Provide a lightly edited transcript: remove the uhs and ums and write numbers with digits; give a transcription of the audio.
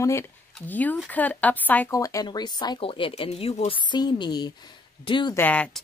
It, you could upcycle and recycle it, and you will see me do that.